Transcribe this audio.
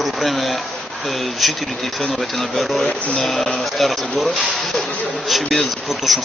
Време жителите и феновете на Берое, на Стара Загора ще видят за какво точно.